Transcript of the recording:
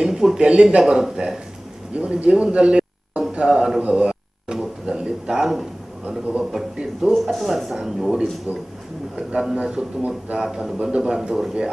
Input ಎಲ್ಲಿಂದ ಬರುತ್ತೆ? ಇವನ ಜೀವನದಲ್ಲಿ ಅಂಥ ಅನುಭವ, ಸುತ್ತಮುತ್ತದಲ್ಲಿ ತಾನು ಅನುಭವ ಪಟ್ಟಿದ್ದು ಅಥವಾ ತಾನು ನೋಡಿದ್ದು, ತನ್ನ ಸುತ್ತಮುತ್ತ ತನ್ನ ಬಂಧು ಬಾಂಧವರಿಗೆ.